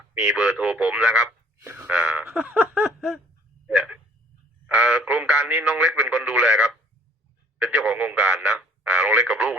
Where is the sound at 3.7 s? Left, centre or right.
Centre.